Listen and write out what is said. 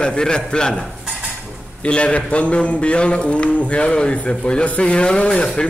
La Tierra es plana. Y le responde un biólogo, un geólogo, dice, pues yo soy geólogo y afirmo.